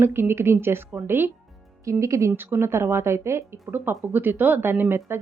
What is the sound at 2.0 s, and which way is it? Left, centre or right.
Speech, right.